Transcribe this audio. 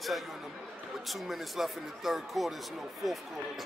Tell you with 2 minutes left in the third quarter, it's no fourth quarter.